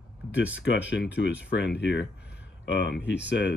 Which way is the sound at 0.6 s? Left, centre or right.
Left.